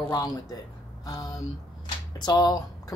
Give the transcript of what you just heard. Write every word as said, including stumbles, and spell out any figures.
Wrong with it. Um, it's all